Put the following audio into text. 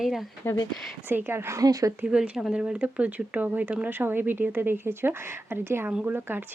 রাখা যাবে। সেই কারণে সত্যি বলছি, আমাদের বাড়িতে প্রচুর টক হয়, তোমরা সবাই ভিডিওতে দেখেছো। আর যে আমগুলো কাটছি।